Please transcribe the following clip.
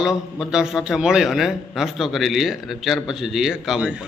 ચાલો બધા સાથે મળી અને નાસ્તો કરી લઈએ અને ત્યાર પછી જઈએ કામ ઉપર.